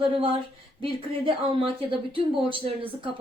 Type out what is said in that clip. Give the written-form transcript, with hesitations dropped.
Var. Bir kredi almak ya da bütün borçlarınızı kapatmak.